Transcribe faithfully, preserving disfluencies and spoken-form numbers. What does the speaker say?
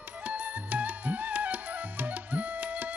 (no speech)